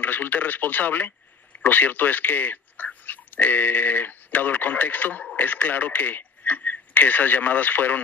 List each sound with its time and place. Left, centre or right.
0.0 s speech: left